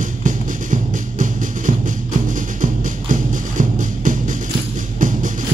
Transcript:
(no speech)